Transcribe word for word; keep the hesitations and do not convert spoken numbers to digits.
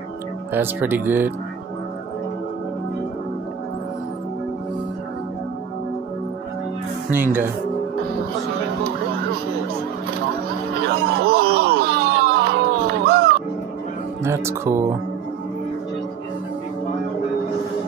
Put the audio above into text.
That's pretty good. Ninga. That's cool.